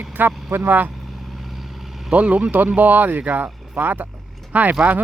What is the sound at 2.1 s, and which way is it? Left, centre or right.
Speech, right.